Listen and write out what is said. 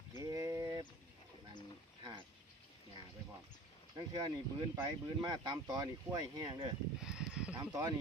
เก็บมันหาก หญ้าไปพร้อม ลางเทื่อนี่บืนไปบืนมาตามตอนี่ควายแฮงเด้อ ตามตอนี